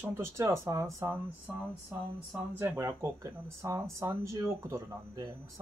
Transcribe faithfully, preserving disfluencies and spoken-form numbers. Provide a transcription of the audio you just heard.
ションとしてはさん、さん、さん、さん、さんぜんごひゃくおく円なんで、さん、さんじゅうおくドルなんで、